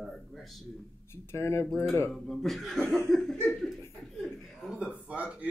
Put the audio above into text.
Aggression. She tearing that bread up. Who the fuck